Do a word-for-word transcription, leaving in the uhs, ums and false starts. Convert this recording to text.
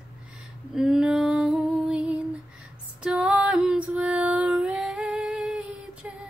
Knowing storms will rage.